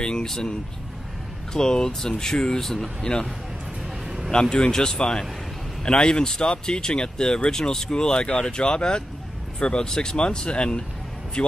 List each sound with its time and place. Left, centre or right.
0.0 s a sound: left
1.5 s speech: left
2.6 s speech: centre
4.3 s a man's voice: left